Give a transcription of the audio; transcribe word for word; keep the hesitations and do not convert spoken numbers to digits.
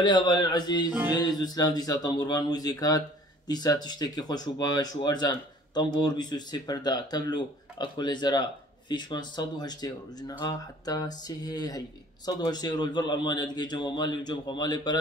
Belê hevalên ezîz, rêz û silav. Dîsa Tembûrvan Muzîk hat, dîsa tiştekî xweş û baş û erzan. Tembûr bîst û sê perda tevlo akolêzera Fîşman sed û heştê euro ji niha heta sê heyvê. Sed û heştê euro li vir li Almanya digihê cem we malê û cem xwe malê pere.